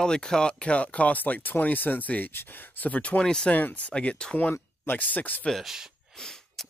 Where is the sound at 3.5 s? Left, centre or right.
Left.